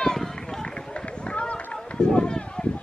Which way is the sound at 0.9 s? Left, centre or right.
Left.